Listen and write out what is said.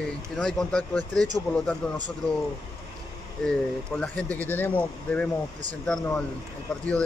Que no hay contacto estrecho, por lo tanto nosotros con la gente que tenemos debemos presentarnos al partido de